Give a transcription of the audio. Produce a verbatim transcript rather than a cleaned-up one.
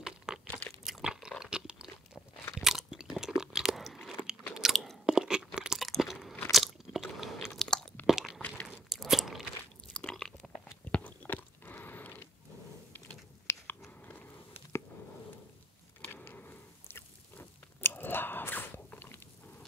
Love.